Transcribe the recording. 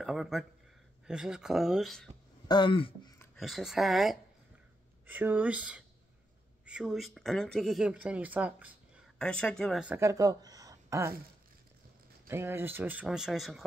Overboard. Here's his clothes. Here's his hat. Shoes. Shoes. I don't think he came with any socks. I showed you the rest. I gotta go. Anyway, I just want to show you some clothes.